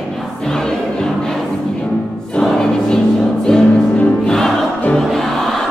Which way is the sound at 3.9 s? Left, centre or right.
Left.